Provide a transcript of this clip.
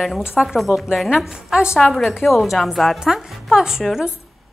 Mutfak robotlarını aşağı bırakıyor olacağım zaten. Başlıyoruz.